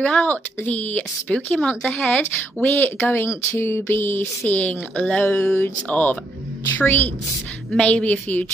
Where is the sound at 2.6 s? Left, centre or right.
Left.